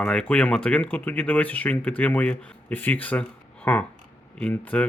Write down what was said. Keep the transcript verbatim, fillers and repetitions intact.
А на яку я материнку тоді дивився, що він підтримує F X? Ха. Інтер.